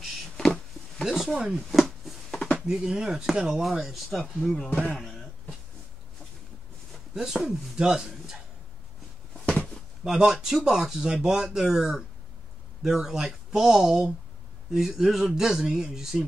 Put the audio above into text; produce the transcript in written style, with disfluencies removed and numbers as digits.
This one, you can hear it's got a lot of stuff moving around in it. This one doesn't. I bought two boxes. I bought their like fall. There's a Disney, as you see.